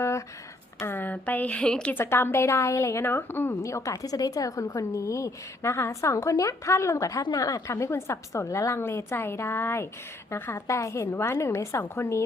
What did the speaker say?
ไปกิจกรรมใดๆอะไรเงี้ยเนาะมีโอกาสที่จะได้เจอคนคนนี้นะคะสองคนนี้ธาตุลมกับธาตุน้ำอาจทำให้คุณสับสนและลังเลใจได้นะคะ แต่เห็นว่าหนึ่งในสองคนนี้